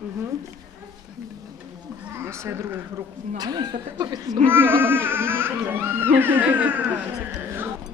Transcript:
Ja se drugu ruku. No,